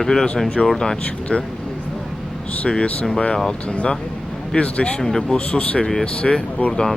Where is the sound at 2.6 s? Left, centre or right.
Left.